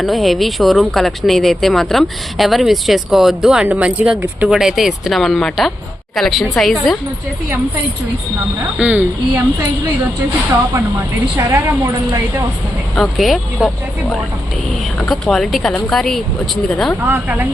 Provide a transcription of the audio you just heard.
Heavy showroom collection ఇదైతే మాత్రం ఎవరు మిస్ చేసుకోవద్దు. అండ్ మంచిగా గిఫ్ట్ కూడా అయితే ఇస్తున్నాం అనమాట. కలెక్షన్ సైజ్ వచ్చేసి ఎం సైజ్ చూపిస్తున్నాం రా. ఈ ఎం సైజ్ లో ఇది వచ్చేసి టాప్ అన్నమాట. ఇది షరారా మోడల్ లో అయితే వస్తుంది. ఇది వచ్చేసి బాటమ్. అక్క, క్వాలిటీ కలంకారీ వచ్చింది కదా? కలంకారీ.